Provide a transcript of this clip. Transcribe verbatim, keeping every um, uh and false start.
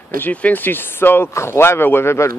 And she thinks she's so clever with it, but